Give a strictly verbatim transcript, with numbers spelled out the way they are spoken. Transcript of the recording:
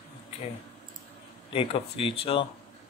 Okay, take a feature.